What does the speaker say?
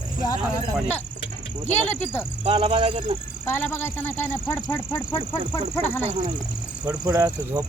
ते आता आता गेलं तिथं. पाला बघायचं ना. पाला बघायचा नाही, काय नाही, फड फड फड फड फड फड फड हाणायचं. फडफड असं झोप.